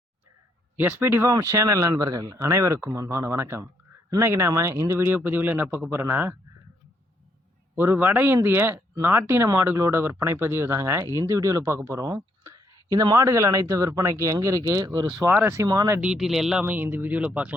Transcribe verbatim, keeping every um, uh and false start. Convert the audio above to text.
SPD form channel நண்பர்கள் அனைவருக்கும் அன்பான வணக்கம். இன்றைக்கி நாம் இந்த வீடியோ பதிவில் என்ன பார்க்க போகிறோன்னா, ஒரு வட இந்திய நாட்டின மாடுகளோட விற்பனை பதிவு தாங்க இந்த வீடியோவில் பார்க்க போகிறோம். இந்த மாடுகள் அனைத்தும் விற்பனைக்கு எங்கே இருக்குது, ஒரு சுவாரஸ்யமான டீட்டெயில் எல்லாமே இந்த வீடியோவில் பார்க்கலாம்.